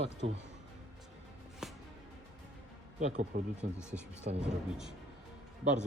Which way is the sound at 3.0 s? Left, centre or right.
Right.